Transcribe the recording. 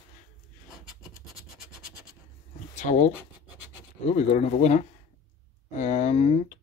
Towel. Oh, we got another winner. And